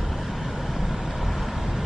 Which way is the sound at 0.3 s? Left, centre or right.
Centre.